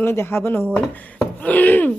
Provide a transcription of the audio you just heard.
দেখাব নহ'ল।